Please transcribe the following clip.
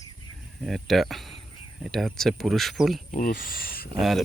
এটা এটা হচ্ছে পুরুষ ফুল। পুরুষ। আর।